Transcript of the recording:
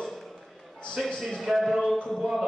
6 is Gabriel Kubwana.